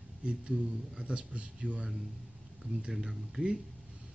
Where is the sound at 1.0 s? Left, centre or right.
Right.